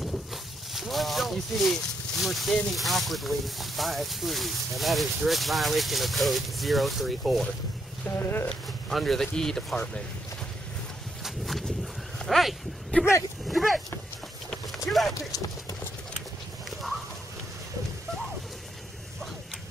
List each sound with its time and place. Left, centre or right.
0.0 s a sound: centre
2.7 s speech: centre
8.1 s speech: left
8.8 s speech: centre
11.2 s a sound: centre
12.2 s speech: centre
12.9 s speech: left
13.5 s speech: centre
14.9 s clip-clop: centre